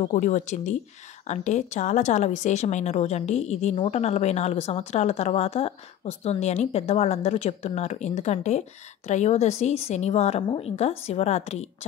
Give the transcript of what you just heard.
కూడి వచ్చింది. అంటే చాలా చాలా విశేషమైన రోజు అండి ఇది. 144 సంవత్సరాల తర్వాత వస్తుంది అని పెద్దవాళ్ళందరూ చెప్తున్నారు. ఎందుకంటే త్రయోదశి, శనివారము, ఇంకా శివరాత్రి.